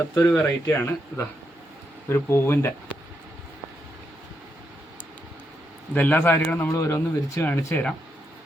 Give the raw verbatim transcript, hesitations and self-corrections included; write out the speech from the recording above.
അടുത്തൊരു വെറൈറ്റിയാണ് ഇതാ ഒരു പൂവിന്റെ. ഇതെല്ലാ സാരികളും നമ്മൾ ഓരോന്ന് വിരിച്ച് കാണിച്ചു തരാം.